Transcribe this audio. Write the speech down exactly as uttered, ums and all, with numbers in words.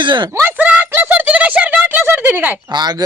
मसरा आटला सोडतील काय, शर्ट आटला सोडतील काय? अग.